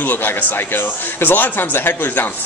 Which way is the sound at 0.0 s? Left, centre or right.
Left.